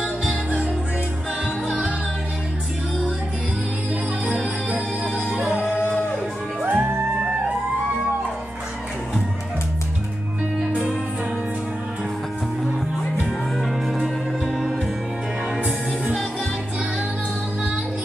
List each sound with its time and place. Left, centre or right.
0.3 s music: right
4.6 s music: right
5.1 s music: centre; by 6.9 s right